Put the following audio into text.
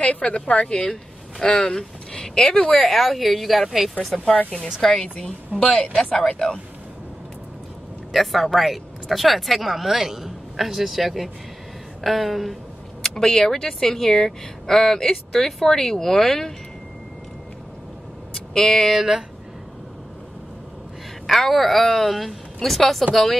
Pay for the parking. Everywhere out here you gotta pay for some parking. It's crazy, but that's all right though. That's all right. Stop trying to take my money. I'm just joking. But yeah, we're just in here. It's 3:41, and our we're supposed to go in.